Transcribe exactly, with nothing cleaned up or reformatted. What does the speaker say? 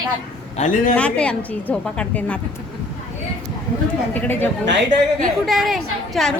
आले नाही. नात आहे आमची, झोपा काढते नात. तिकडे जगू. नाईट आहे का? ही कुठे आहे रे चारू?